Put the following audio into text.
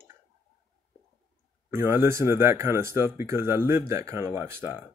You know, I listen to that kind of stuff because I lived that kind of lifestyle.